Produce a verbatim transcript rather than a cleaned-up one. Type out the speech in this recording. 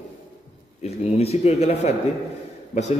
El municipio de Calafate va a ser